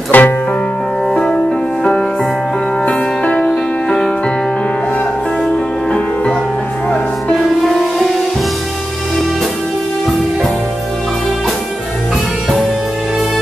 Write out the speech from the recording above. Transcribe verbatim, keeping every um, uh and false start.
(no speech)